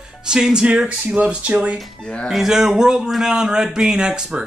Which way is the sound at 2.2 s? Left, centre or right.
Centre.